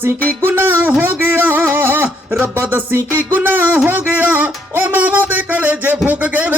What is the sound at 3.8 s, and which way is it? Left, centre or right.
Music, right.